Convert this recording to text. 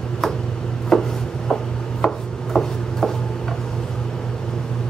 (no speech)